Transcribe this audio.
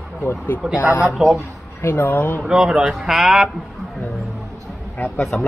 กดติด กดติดตามรับชม ให้น้อง โน่หน่อยครับ ครับก็สำหรับ